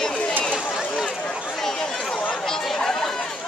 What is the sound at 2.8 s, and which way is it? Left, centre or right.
Chatter, centre.